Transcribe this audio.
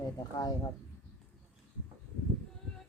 ส่ตะไคร้ครับ